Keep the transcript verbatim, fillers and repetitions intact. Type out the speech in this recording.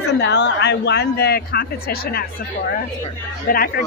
Mel. I won the competition at Sephora, but I forgot.